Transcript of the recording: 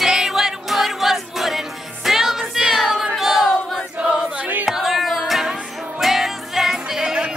Day when wood was wooden, silver, silver, gold was gold. Another where's that day?